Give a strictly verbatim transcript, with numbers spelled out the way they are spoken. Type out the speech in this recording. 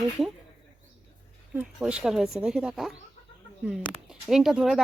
দেখি, হুম, পরিষ্কার হয়েছে, দেখি টাকা। হুম, রিংটা ধরে।